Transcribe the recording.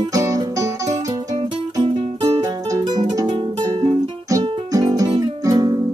(no speech)